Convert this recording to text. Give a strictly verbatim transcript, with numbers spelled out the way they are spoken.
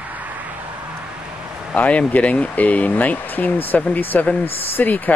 I am getting a nineteen seventy-seven City Car.